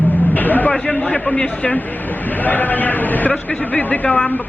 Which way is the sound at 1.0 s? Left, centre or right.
Left.